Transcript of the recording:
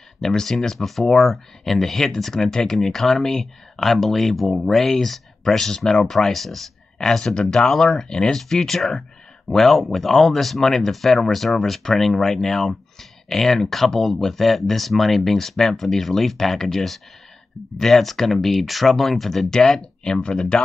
Never seen this before, and the hit that's going to take in the economy, I believe, will raise precious metal prices. As to the dollar and its future, well, with all this money the Federal Reserve is printing right now, and coupled with that, this money being spent for these relief packages, that's going to be troubling for the debt and for the dollar.